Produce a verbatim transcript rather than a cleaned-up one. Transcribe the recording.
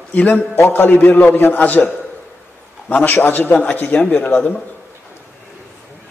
Ilm orqali beriladigan ajr mana shu ajrdan akaga ham beriladimi?